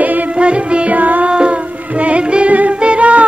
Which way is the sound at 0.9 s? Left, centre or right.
Right.